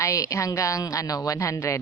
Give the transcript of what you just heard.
Ay, hanggang ano, 100.